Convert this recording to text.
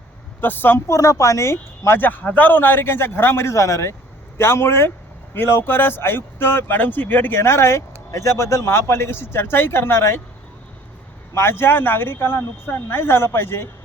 तर संपूर्ण पाणी माझ्या हजारो नागरिकांच्या घरामध्ये जाणार आहे. त्यामुळे मी लवकरच आयुक्त मॅडमची भेट घेणार आहे, याच्याबद्दल महापालिकेशी चर्चाही करणार आहे. माझ्या नागरिकांना नुकसान नाही झालं पाहिजे.